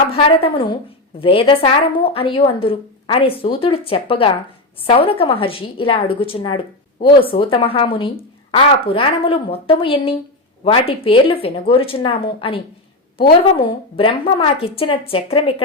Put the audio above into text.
మహాభారతమును వేదసారము అనియు అందురు అని సూతుడు చెప్పగా శౌనక మహర్షి ఇలా అడుగుచున్నాడు. ఓ సూత మహాముని, ఆ పురాణములు మొత్తము ఎన్ని? వాటి పేర్లు వినగోరుచున్నాము అని. పూర్వము బ్రహ్మ మాకిచ్చిన చక్రమిక్కడ.